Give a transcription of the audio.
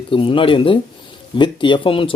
இதுக்கு முன்னாடி வந்து வித் எஃப்எம்னு.